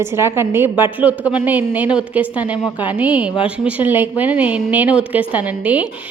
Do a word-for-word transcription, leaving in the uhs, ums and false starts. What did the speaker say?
చిరాకండి. బట్టలు ఉతకమన్నా ఎన్నైనా ఉతికేస్తానేమో కానీ వాషింగ్ మిషన్ లేకపోయినా నేను ఎన్నైనా ఉతికేస్తానండి.